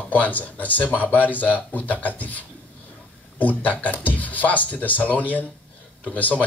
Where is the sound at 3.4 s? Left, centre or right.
Left.